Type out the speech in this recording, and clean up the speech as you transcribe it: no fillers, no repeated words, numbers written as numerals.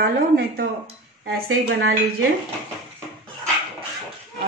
लो, नहीं तो ऐसे ही बना लीजिए।